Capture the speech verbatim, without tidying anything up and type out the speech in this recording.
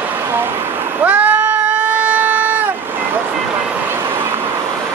Ouais.